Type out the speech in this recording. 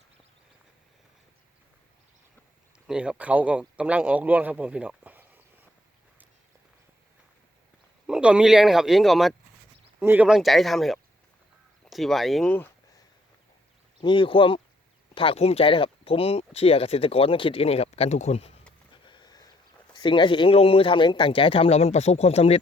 นี่ครับเขาก็กำลังออกรวงครับผมพี่น้อง มันก็มีแรงนะครับ เองก็มา มีกำลังใจทำเลยครับ ที่ว่าเอง มีความ ภาคภูมิใจนะครับ ผมเชียร์เกษตรกรต้องคิดกันนี่ครับกันทุกคน สิ่งไหนที่เองลงมือทำเองตั้งใจทำแล้วมันประสบความสำเร็จ